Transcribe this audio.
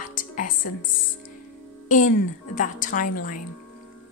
Essence in that timeline.